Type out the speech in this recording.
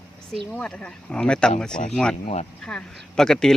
4 งวดค่ะ อ๋อไม่ต่ำกว่า4 งวด สี่งวด ค่ะ ปกติ